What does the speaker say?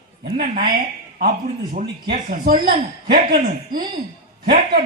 என்ன நாய அப்படின்னு சொல்லி கேட்கணும். சொல்லணும். கேட்கணும். ம். கேட்க.